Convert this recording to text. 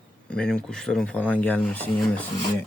Benim kuşlarım falan gelmesin yemesin diye.